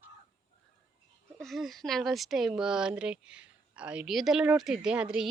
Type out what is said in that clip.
ನಾನು first time ಅಂದರೆ ಹಿಡಿಯೋದೆಲ್ಲ ನೋಡ್ತಿದ್ದೆ, ಆದರೆ.